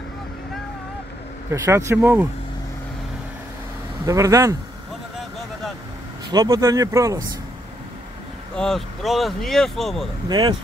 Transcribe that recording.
Pešaci mogu. Dobar dan. Dobar dan, dobar dan. Slobodan je prolaz. Prolaz nije slobodan. Ne.